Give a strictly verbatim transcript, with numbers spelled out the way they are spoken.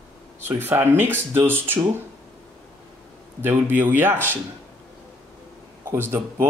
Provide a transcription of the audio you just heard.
So if I mix those two, there will be a reaction because the